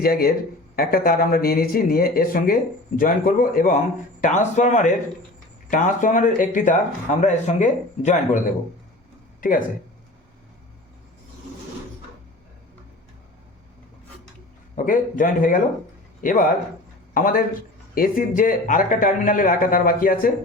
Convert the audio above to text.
জ্যাকের একটা তার আমরা নিয়ে নিয়েছি, নিয়ে এর সঙ্গে জয়েন করব এবং ট্রান্সফরমারের একটি তার আমরা এর সঙ্গে জয়েন করে দেব, ঠিক আছে। ওকে, জয়েন্ট হয়ে গেল। এবার আমাদের এসির যে আরেকটা টার্মিনালের আরেকটা তার বাকি আছে।